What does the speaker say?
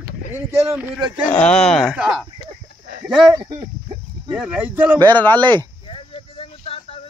మీరు వచ్చే రైతులు వేరే రాలే.